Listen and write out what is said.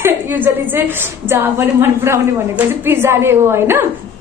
Usually चाहिँ जहाँ पनि मन पराउने भनेको चाहिँ पिज्जा नै हो, होइन?